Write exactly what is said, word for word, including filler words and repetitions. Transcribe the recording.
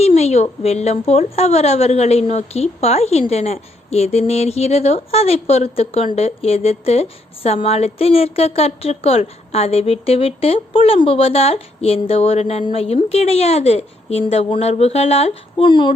தீமையோ வெள்ளம் போல் அவரவர்களை நோக்கி பாய்கின்றன. எது நேர்கிறதோ அதை பொறுத்து கொண்டு எதிர்த்து சமாளித்து நிற்க கற்றுக்கொள். அதை விட்டுவிட்டு புலம்புவதால் எந்த ஒரு நன்மையும் கிடையாது. இந்த உணர்வுகளால் உன்.